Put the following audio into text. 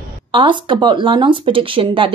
Asked about Lanong's prediction that